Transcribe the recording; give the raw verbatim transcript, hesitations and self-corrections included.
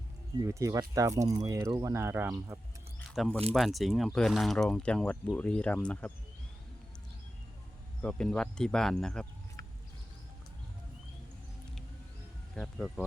อยู่ที่วัดตามุมเวรุวนารามครับ ตำบลบ้านสิงห์อำเภอนางรองจังหวัดบุรีรัมย์นะครับ ก็เป็นวัดที่บ้านนะครับ ครับก็ขอ